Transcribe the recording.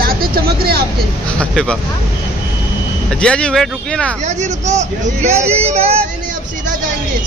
दांत चमक रहे आपके। अरे बाप। जिया जी वेट, रुकिए ना। जिया जी रुको, जिया जी नहीं, अब सीधा जाएंगे।